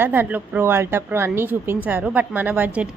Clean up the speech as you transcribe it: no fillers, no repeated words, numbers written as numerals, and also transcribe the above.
దాంట్లో pro, ultra pro అన్నీ చూపించారు. బట్ మన బడ్జెట్.